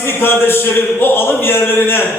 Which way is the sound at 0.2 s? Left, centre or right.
Left.